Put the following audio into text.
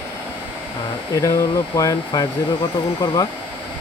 আর এটা হলো 0.50 কত গুণ করবা?